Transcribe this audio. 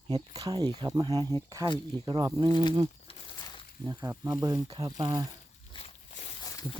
เห็ดไข่ครับ มาหาเห็ดไข่อีกรอบหนึ่งนะครับ มาเบิ่งครับว่าเป็น